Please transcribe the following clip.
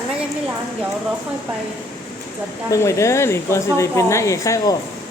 นะยังไม่ล้างเดี๋ยวเราค่อยไปจัดการ เบิ่งไว้เด้อนี่ก่อนสิได้เป็นนางเอกค่ายออก